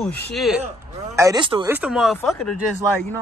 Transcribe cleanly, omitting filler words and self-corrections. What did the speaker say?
Oh shit. Hey, it's the motherfucker to just like, you know.